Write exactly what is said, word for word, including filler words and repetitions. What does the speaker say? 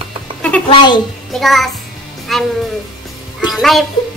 Why? Because I'm uh, my.